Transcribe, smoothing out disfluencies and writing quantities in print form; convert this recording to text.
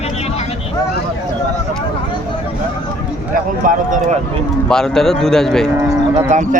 এখন 12-13 আসবে। 12-13 দুধ আসবে। ওটার দাম।